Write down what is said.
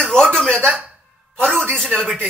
Road మీద పరువు తీసి నిలబెట్టేసి.